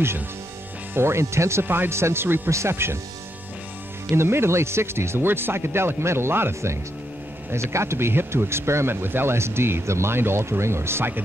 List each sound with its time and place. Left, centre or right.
0.9 s speech: right
4.1 s speech: right